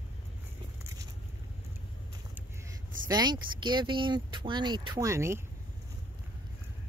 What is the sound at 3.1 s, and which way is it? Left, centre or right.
Speech, centre.